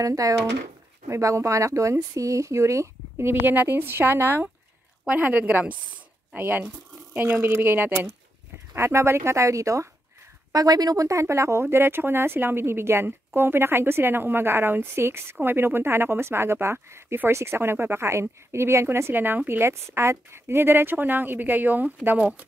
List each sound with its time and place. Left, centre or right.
0.0 s speech: right
1.0 s speech: right
3.3 s speech: right
5.0 s speech: right
8.7 s speech: right
10.5 s speech: right
19.7 s speech: right